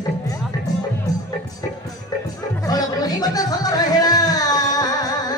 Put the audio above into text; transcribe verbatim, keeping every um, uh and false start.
ଷୋଳ ପୁରୀ ମତେ ସତର ହେଳା।